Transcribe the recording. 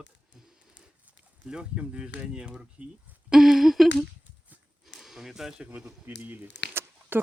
Легким движением руки. Пам'ятаєш, як ми тут пилили? То.